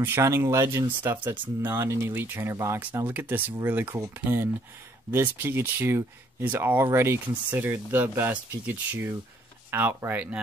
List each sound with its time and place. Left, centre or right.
0.0 s speech: right
3.1 s speech: right